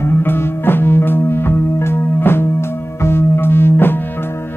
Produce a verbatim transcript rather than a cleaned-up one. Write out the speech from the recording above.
(no speech)